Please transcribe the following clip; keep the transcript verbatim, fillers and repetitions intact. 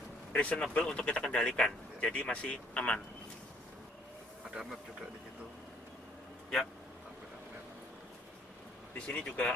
Reasonable untuk kita kendalikan. Ya. Jadi masih aman. Ada map juga di situ. Ya. Tampilan map. Di sini juga.